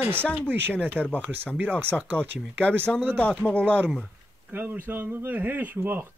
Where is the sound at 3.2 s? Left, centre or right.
Left.